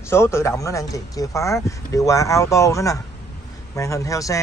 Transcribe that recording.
Số tự động nữa nè anh chị, chìa khóa điều hòa auto nữa nè, màn hình theo xe.